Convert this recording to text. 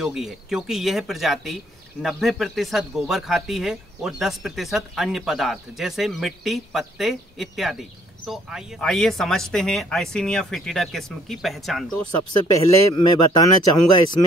उपयोगी है, क्योंकि यह प्रजाति 90% गोबर खाती है और 10% अन्य पदार्थ जैसे मिट्टी, पत्ते इत्यादि। तो आइए समझते हैं आइसीनिया फेटिडा किस्म की पहचान। तो सबसे पहले मैं बताना चाहूँगा इसमें।